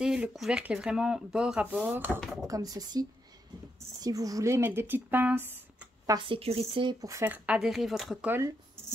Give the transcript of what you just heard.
Le couvercle est vraiment bord à bord, comme ceci. Si vous voulez mettre des petites pinces par sécurité pour faire adhérer votre colle.